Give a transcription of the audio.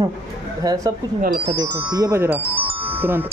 है, सब कुछ निकाल रखा। देखो ये बज रहा तुरंत।